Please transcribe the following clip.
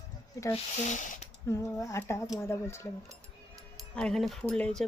এটা হচ্ছে আটা, ময়দা বলছিলাম। আর এখানে ফুল এই যে।